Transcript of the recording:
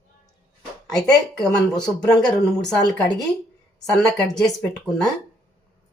అయితే మనం శుభ్రంగా 2-3 సార్లు కడిగి సన్న కట్ చేసి పెట్టుకున్నా.